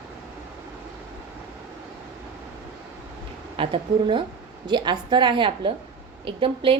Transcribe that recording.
आता पूर्ण जे अस्तर आहे आपलं एकदम प्लेन.